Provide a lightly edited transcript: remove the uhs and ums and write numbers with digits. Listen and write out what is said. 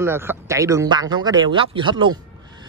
Là chạy đường bằng không có đèo dốc gì hết luôn.